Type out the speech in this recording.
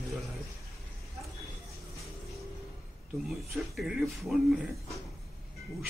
आए तो मुझसे टेलीफोन में।